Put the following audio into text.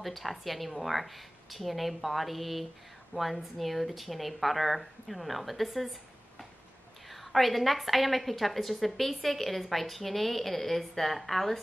Vettesse anymore. TNA Body one's new, the TNA Butter. I don't know, but this is... All right, the next item I picked up is just a basic. It is by TNA, and it is the Alice